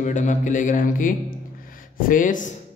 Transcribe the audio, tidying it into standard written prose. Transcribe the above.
Video में आपके लेकर आया हूँ कि फेस।